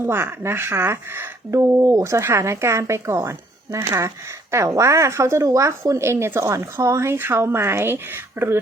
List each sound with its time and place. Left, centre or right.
0.0 s speech: right
1.8 s speech: right